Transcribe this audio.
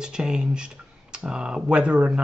Changed, whether or not.